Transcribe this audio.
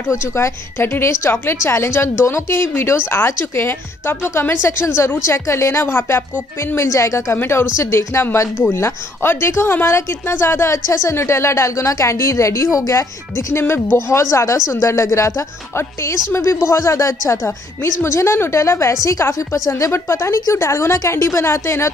हो चुका है 30 days chocolate challenge और दोनों के ही वीडियोस आ चुके हैं, तो आप लोग कमेंट सेक्शन ज़रूर चेक कर लेना, वहाँ पे आपको पिन मिल जाएगा कमेंट, और उसे देखना मत भूलना। और देखो हमारा कितना ज़्यादा अच्छा सा Nutella dalgona candy ready हो गया है। दिखने में बहुत ज़्यादा सुंदर लग रहा था और टेस्ट में भी बहुत ज़्यादा अच्छा था। मीन्स मुझे ना न्यूटेला वैसे ही काफ़ी पसंद है, बट पता नहीं क्यों डालगोना कैंडी बनाते हैं ना।